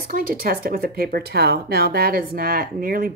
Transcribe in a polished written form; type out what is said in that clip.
Just going to test it with a paper towel. Now that is not nearly